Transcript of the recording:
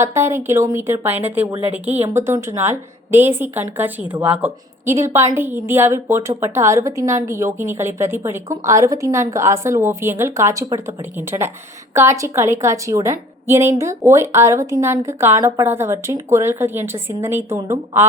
10,000 kilometre பயணத்தை உள்ளடக்கிய 81 நாள் தேசிய கண்காட்சி இதுவாகும். இதில் பண்டைய இந்தியாவில் போற்றப்பட்ட 64 யோகினிகளை பிரதிபலிக்கும் 64 அசல் ஓவியங்கள் காட்சிப்படுத்தப்படுகின்றன. காட்சி கலைக்காட்சியுடன் இணைந்து ஓய் 64 காணப்படாதவற்றின் குரல்கள் என்ற சிந்தனை தூண்டும்.